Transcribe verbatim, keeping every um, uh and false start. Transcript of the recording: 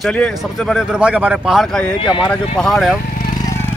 चलिए, सबसे बड़े दुर्भाग्य हमारे पहाड़ का ये है कि हमारा जो पहाड़ है।